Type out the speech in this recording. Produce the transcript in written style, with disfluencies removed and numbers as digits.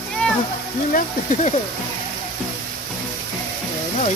You left it. No.